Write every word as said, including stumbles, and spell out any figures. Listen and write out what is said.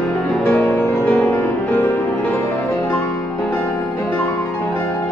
(no speech)